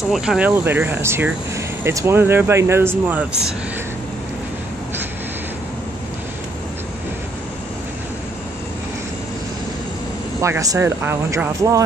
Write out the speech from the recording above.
On what kind of elevator it has here. It's one that everybody knows and loves. Like I said, Island Drive Lot.